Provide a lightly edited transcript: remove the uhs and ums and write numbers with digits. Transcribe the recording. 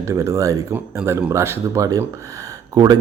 വരുന്നതായിരിക്കും. എന്തായാലും റാഷിദ് പാടിയം കൂടെ.